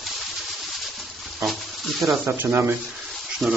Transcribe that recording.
O, i teraz zaczynamy sznurować.